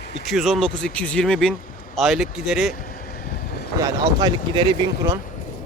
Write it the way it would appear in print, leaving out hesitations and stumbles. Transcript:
219-220 bin aylık gideri, yani 6 aylık gideri 1000 kron.